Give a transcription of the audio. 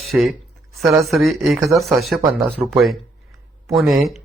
सरासरी 1650 रुपये. पुणे.